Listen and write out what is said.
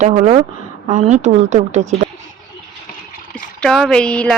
হলো আমি তুলতে উঠেছি। স্ট্রবেরি।